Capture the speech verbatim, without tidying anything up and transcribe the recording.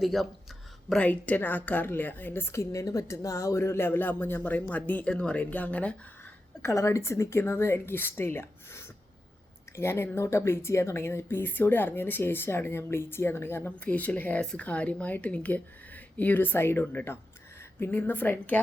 അധികം ബ്രൈറ്റൻ ആക്കാറില്ല. എന്റെ സ്കിന്നിന് പറ്റുന്ന ആ ഒരു ലെവലാകുമ്പോൾ ഞാൻ പറയും മതി എന്ന് പറയും. എനിക്ക് അങ്ങനെ കളറടിച്ച് നിൽക്കുന്നത് എനിക്കിഷ്ടമില്ല. ഞാൻ എന്നോട്ടാണ് ബ്ലീച്ച് ചെയ്യാൻ തുടങ്ങിയത്? P C O D അറിഞ്ഞതിന് ശേഷമാണ് ഞാൻ ബ്ലീച്ച് ചെയ്യാൻ തുടങ്ങിയത്. കാരണം ഫേഷ്യൽ ഹെയർസ് കാര്യമായിട്ട് എനിക്ക് ഈ ഒരു സൈഡുണ്ട് കേട്ടോ. പിന്നെ ഇന്ന് ഫ്രണ്ട് ക്യാം.